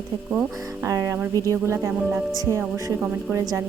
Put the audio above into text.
থেকো। আর আমার ভিডিওগুলো কেমন লাগছে অবশ্যই কমেন্ট করে জানিও।